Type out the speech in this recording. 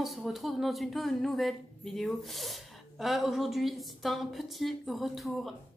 On se retrouve dans une nouvelle vidéo. Aujourd'hui, c'est un petit retour.